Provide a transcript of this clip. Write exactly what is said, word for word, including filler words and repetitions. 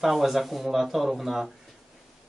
Stałe z akumulatorów na.